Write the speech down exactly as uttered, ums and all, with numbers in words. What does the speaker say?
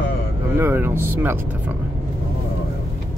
Ja, nu är det någon smält här framme. Ja, ja, ja.